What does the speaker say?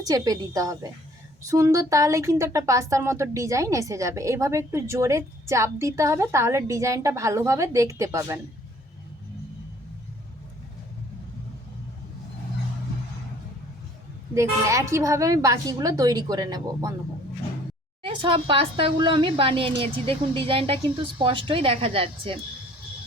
চেপে দিতে হবে সুন্দর, তাহলে কিন্তু একটা পাস্তার মতো ডিজাইন এসে যাবে। এইভাবে একটু জোরে চাপ দিতে হবে, তাহলে ডিজাইনটা ভালোভাবে দেখতে পাবেন। দেখুন একইভাবে আমি বাকিগুলো তৈরি করে নেব। বন্ধ করুন। সব পাস্তাগুলো আমি বানিয়ে নিয়েছি। দেখুন ডিজাইনটা কিন্তু স্পষ্টই দেখা যাচ্ছে।